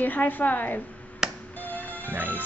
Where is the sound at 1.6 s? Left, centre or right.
Left.